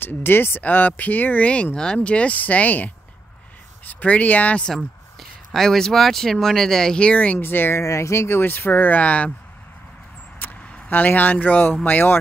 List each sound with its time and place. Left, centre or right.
0.0 s speech: left
1.5 s speech: left
5.5 s speech: centre
7.0 s speech: left
7.3 s speech: left
7.8 s speech: left
8.5 s speech: left
10.4 s vehicle: left
10.9 s speech: left